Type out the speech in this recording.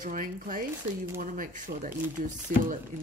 Drying clay, so you want to make sure that you do seal it in.